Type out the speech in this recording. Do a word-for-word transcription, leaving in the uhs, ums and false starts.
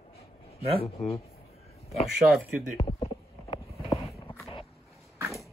Né? Uhum. A chave que dê.